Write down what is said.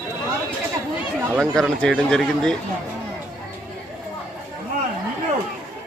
అలంకరణ చేయడం జరిగింది.